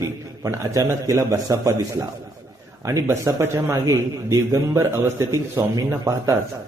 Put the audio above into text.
पण अचानक तिला बसाप्पा दिसला आणि बसाप्पाच्या मागे दिगंबर अवस्थेतील स्वामींना पाहताच.